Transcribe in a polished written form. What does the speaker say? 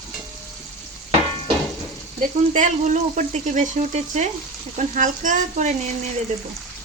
দেখুন তেলগুলো উপর থেকে বেশি উঠেছে। এখন হালকা করে নেড়ে নেড়ে দেবো।